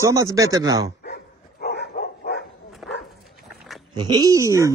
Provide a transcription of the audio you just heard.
So much better now. Hey.